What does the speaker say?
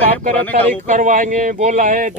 आप तारीख करवाएंगे बोला है।